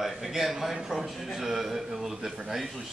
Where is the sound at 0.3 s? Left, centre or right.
Centre.